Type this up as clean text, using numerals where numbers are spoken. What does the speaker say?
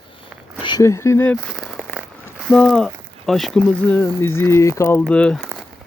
Şehrin hep da aşkımızın izi kaldı.